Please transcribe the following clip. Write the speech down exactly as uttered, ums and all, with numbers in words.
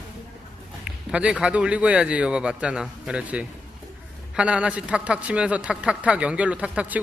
다정이 가드 올리고 해야지. 여봐, 맞잖아. 그렇지. 하나하나씩 탁탁 치면서 탁탁탁 연결로 탁탁 치고.